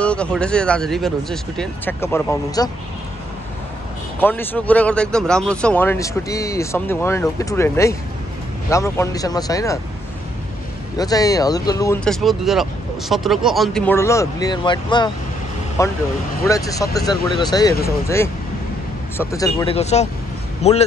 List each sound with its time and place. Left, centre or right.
0.0 s speech: centre
4.2 s a man's voice: centre
11.0 s a man's voice: centre